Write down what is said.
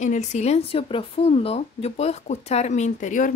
En el silencio profundo yo puedo escuchar mi interior.